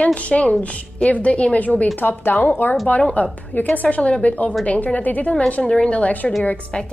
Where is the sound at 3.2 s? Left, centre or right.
Left.